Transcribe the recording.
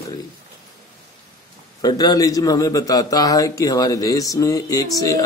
federalism हमें बताता है कि हमारे देश में एक से